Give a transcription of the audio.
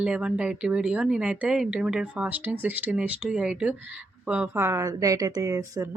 11 diet video. నేనైతే intermediate fasting 16:8 diet అయితే చేస్తున్నా.